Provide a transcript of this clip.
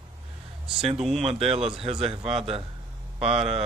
Sendo uma delas reservada para